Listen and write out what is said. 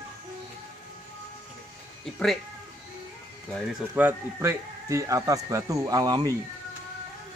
Iprik. Nah, ini sobat, iprik di atas batu alami.